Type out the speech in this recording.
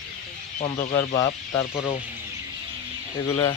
অন্ধকার ভাব, তারপরেও এগুলা।